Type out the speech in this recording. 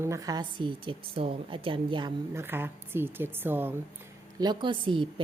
นะคะ 472 อาจารย์ย้ำนะคะ 472 แล้วก็